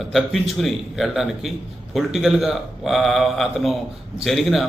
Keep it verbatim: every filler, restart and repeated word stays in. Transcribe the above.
తప్పించుకుని వెళ్ళడానికి పొలిటికల్గా అతను జరిగిన.